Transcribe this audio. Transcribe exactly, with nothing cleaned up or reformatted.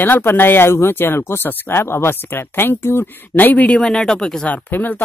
Channel पर नए आए हुए हैं चैनल को सब्सक्राइब अवश्य करें। Thank you. नई वीडियो में नए टॉपिक के साथ फिर मिलता।